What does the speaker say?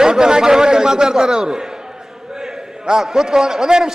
ಪರವಾಗಿ ಮಾತಾಡ್ತಾರೆ ಅವರು. ಕೂತ್ಕೊ, ಒಂದೇ ನಿಮಿಷ.